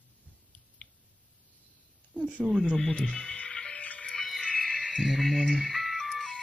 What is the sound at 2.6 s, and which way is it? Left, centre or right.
Speech, centre.